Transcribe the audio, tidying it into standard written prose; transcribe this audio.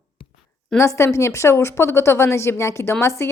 Następnie przełóż podgotowane ziemniaki do masy.